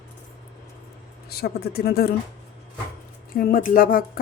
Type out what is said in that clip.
अशा पद्धतीनं धरून हे मधला भाग.